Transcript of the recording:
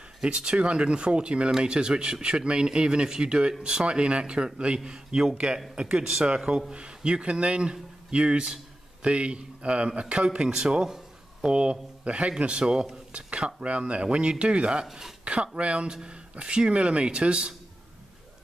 It's 240 millimeters, which should mean even if you do it slightly inaccurately, you'll get a good circle. You can then use a coping saw or the Hegner saw to cut round there. When you do that, cut round a few millimeters.